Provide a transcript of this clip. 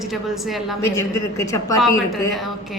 Vegetables எல்லாமே. Veg இது இருக்குது, சப்பாத்தி இருக்குது. ஓகே.